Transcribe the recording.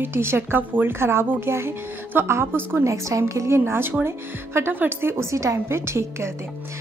T shirt का fold ख़राब हो गया है तो आप उसको नेक्स्ट टाइम के लिए ना छोड़ें, फटाफट से उसी टाइम पे ठीक कर दें।